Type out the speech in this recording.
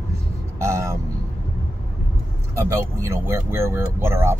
About, you know, what our options.